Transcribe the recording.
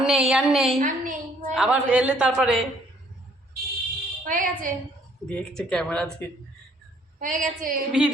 নেই, আর নেই, আর নেই, আবার এলে তারপরে। হয়ে গেছে। দেখছে ক্যামেরা দিয়ে। হয়ে গেছে।